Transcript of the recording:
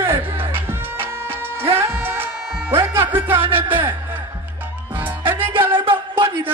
Yeah? Where Capricorn them there? Any girl about body.